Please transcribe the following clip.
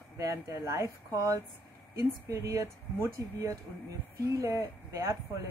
Während der Live-Calls inspiriert, motiviert und mir viele wertvolle